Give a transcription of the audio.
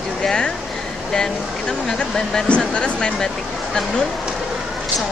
Juga, dan kita mengangkat bahan-bahan Nusantara selain batik, tenun.